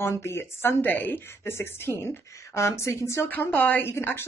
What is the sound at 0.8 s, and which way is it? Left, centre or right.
Speech, left.